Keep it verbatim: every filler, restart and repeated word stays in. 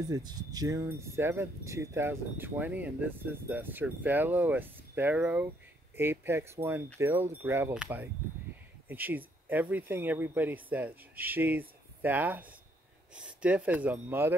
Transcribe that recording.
It's June seventh, two thousand twenty, and this is the Cervelo Aspero Apex one build gravel bike. And she's everything everybody says. She's fast, stiff as a mother.